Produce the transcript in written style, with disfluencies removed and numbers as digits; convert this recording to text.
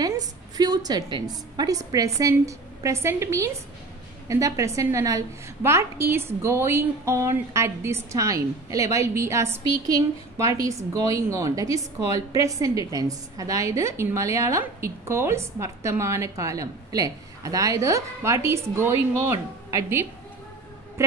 Tense, future tense. What is present? Present means എന്താ? Present എന്ന് പറഞ്ഞാൽ what is going on at this time, അല്ലേ? While we are speaking, what is going on, that is called present tense. അതായത് in Malayalam it calls വർത്തമാനകാലം, അല്ലേ? അതായത് what is going on at the